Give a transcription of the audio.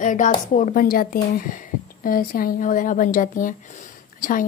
Dark spot बन जाते हैं, स्याहियाँ वगैरह बन जाती हैं, छाइयाँ।